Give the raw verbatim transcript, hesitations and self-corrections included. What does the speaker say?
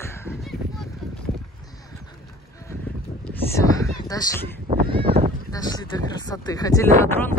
Все, дошли. Дошли до красоты. Хотели на дрон.